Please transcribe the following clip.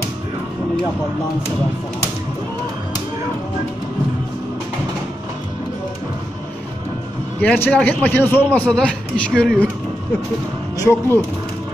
Bunu yap Allah'ını seversen. Gerçek hareket makinesi olmasa da iş görüyor. Çoklu.